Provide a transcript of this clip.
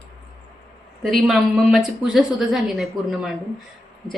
तरी मम्माची पूजा सुद्धा झाली नाही पूर्ण मांडून. म्हणजे.